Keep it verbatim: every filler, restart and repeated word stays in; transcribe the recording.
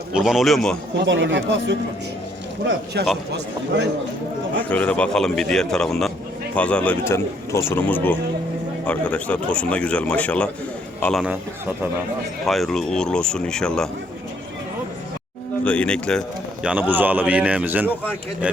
Kurban oluyor mu? Kurban oluyor. Al. Şöyle de bakalım bir diğer tarafından. Pazarla biten tosunumuz bu. Arkadaşlar tosun da güzel maşallah. Alana, satana hayırlı uğurlu olsun inşallah. Bu da inekle yanı buzağlı bir ineğimizin.